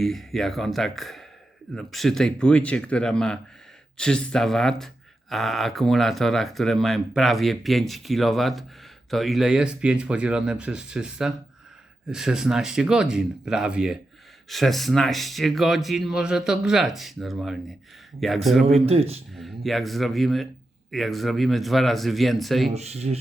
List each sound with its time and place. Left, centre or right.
0.0 s speech: centre
18.6 s speech: right
19.4 s speech: centre
22.7 s speech: right